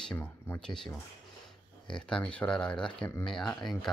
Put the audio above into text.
Muchísimo, muchísimo. Esta emisora la verdad es que me ha encantado.